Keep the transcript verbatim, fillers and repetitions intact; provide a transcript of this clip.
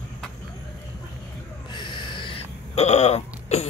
Uh.